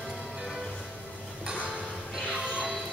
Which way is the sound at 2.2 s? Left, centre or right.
Right.